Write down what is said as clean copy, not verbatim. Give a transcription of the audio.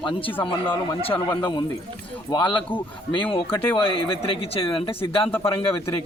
మంచి సంబంధాలు, మంచి అనుబంధం ఉంది. వాళ్లకు మేము ఒకటే వ్యతిరేకించేది అంటే సిద్ధాంతపరంగా.